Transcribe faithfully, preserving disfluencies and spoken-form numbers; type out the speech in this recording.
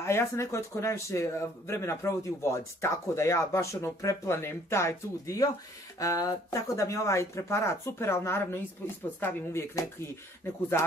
A ja sam neko ko najviše vremena provodi u vodi, tako da ja baš ono preplanem taj tu dio. E, tako da mi je ovaj preparat super, ali naravno ispod, ispod stavim uvijek neki, neku